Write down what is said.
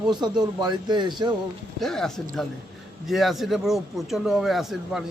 অবস্থাতে ওর বাড়িতে এসে ওর অ্যাসিড ঢালে, যে অ্যাসিডে পরে ও প্রচণ্ডভাবে অ্যাসিড বানিয়ে।